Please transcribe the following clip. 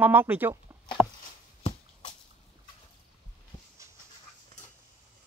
Móc móc đi chú.